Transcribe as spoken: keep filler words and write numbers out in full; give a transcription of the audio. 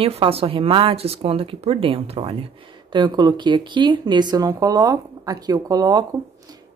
Eu faço arremate, escondo aqui por dentro, olha. Então, eu coloquei aqui, nesse eu não coloco, aqui eu coloco.